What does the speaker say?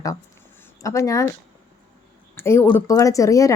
കേട്ടോ. അപ്പോൾ ഞാൻ ഈ ഉടുപ്പുകൾ ചെറിയ.